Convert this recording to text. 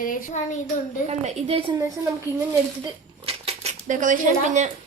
ആണ് ഇതുണ്ട്. കണ്ട, ഇത് വെച്ചെന്ന് വെച്ചാൽ നമുക്ക് ഇങ്ങനെ എടുത്തിട്ട് ഡെക്കറേഷൻ പിന്നെ.